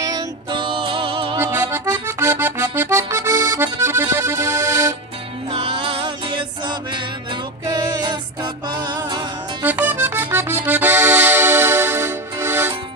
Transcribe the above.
Nadie sabe de lo que es capaz.